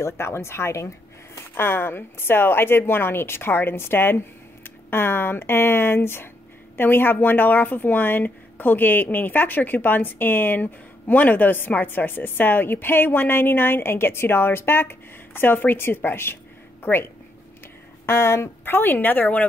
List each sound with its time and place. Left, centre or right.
0.0 s speech: left
1.5 s speech: left
18.0 s speech: left
18.8 s speech: left